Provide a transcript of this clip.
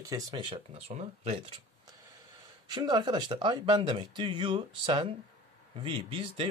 Kesme işaretinden sonra R'dir. Şimdi arkadaşlar, I ben demekti. You sen, we biz, they.